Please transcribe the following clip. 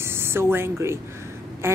So angry.